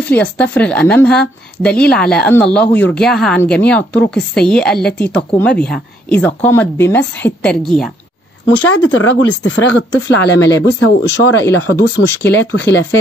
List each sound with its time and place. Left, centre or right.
0.0 s a woman's voice: centre
8.6 s speech: left
11.4 s speech: centre